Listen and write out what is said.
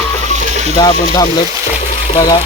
तिथं आपण थांबलो बघा.